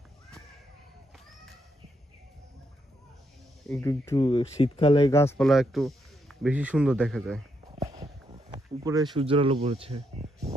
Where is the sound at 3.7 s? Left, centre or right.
Centre.